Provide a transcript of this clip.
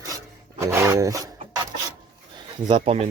Zapamiętałem.